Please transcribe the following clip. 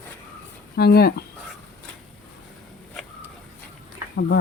അങ്ങ്. അപ്പോൾ.